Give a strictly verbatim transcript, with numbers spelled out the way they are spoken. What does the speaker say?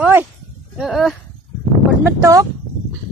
อ้ย เออเออ ฝนมันตก